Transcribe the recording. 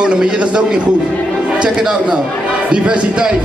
Maar hier is het ook niet goed. Check it out now. Diversiteit.